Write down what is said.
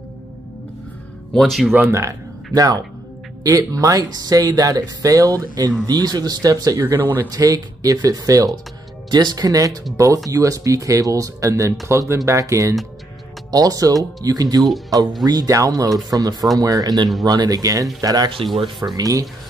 Once you run that. Now, it might say that it failed, and these are the steps that you're going to want to take if it failed. Disconnect both USB cables and then plug them back in. Also, you can do a re-download from the firmware and then run it again. That actually worked for me.